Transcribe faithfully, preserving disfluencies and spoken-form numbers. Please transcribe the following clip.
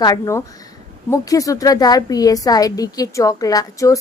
કાર્ડનો મુખ્ય સૂત્રધાર PSI decay ચોકલા.